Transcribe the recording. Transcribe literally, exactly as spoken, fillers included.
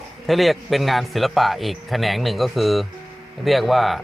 ถ้าเรียกเป็นงานศิลปะอีกแขนงหนึ่งก็คือ เรียกว่า